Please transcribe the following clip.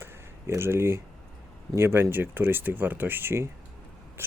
Jeżeli nie będzie którejś z tych wartości,